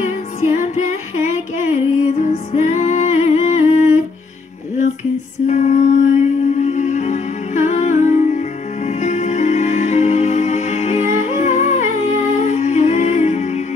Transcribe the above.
Siempre he querido ser lo que soy. Oh. Yeah.